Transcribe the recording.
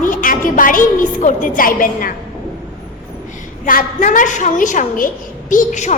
একেবারেই মিস করতে চাইবেন না। রাত নামার সঙ্গে সঙ্গে পিক।